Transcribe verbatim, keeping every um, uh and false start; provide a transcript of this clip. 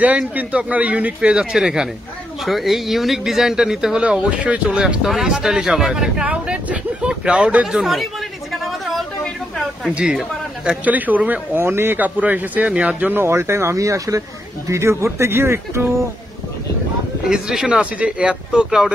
Design কিন্তু আপনারা unique পেয়ে যাচ্ছেন এখানে। সো এই ইউনিক ডিজাইনটা নিতে হলে অবশ্যই চলে আসতে হবে স্টাইলিশ আবায়াতে। ক্রাউডের জন্য। ক্রাউডের জন্য। সরি বলে নিচ্ছি, কারণ আমাদের অল টাইম এরকম ক্রাউড থাকে। জি, অ্যাকচুয়ালি শোরুমে অনেক আপুরা এসেছে নেওয়ার জন্য অল টাইম। আমি আসলে ভিডিও করতে গিয়েও একটু হেজিটেশন আছি যে এত ক্রাউড।